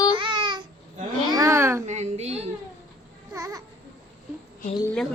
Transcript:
हाँ। मेहंदी। हेलो।